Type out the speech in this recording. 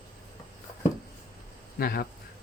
นะครับ